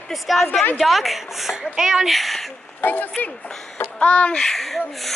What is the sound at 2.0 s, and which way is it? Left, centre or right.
Speech, centre.